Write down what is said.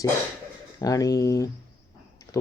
आणि.